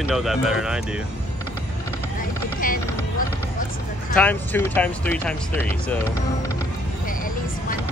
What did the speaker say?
You know that better than I do. It depends what's the time. Times 2, times 3, times 3. So. Okay, at least one.